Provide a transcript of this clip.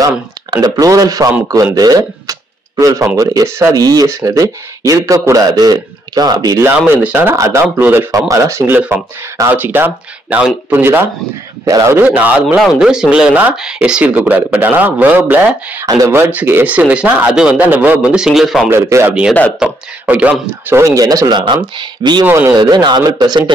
அந்த ப்ளூரல் ஃபார்முக்கு வந்து எஸ்ஆர் இஎஸ்ங்கிறது இருக்கக்கூடாது. ஓகேவா? அப்படி இல்லாம இருந்துச்சுன்னா அதான் ப்ளூரல் ஃபார்ம், அதான் சிங்குலர் ஃபார்ம். நான் வச்சுக்கிட்டா நான் புரிஞ்சுதா? அதாவது நார்மலா வந்து சிங்குலர்னா எஸ் இருக்கக்கூடாது. பட் ஆனா வேர்ப்ல அந்த வேர்ட்ஸுக்கு எஸ் இருந்துச்சுன்னா அது வந்து அந்த வேர்ப் வந்து சிங்குலர் ஃபார்ம்ல இருக்கு அப்படிங்கிறது அர்த்தம். ஓகேவா? ஸோ இங்க என்ன சொல்றாங்கன்னா V1ங்கிறது நார்மல் பிரசன்ட்.